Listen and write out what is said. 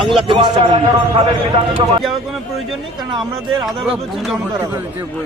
বাংলাকে বিশ্ববন্দিত। যাওয়ার কোনো প্রয়োজন নেই, কারণ আমাদের আদালত হচ্ছে জনতার আদালত।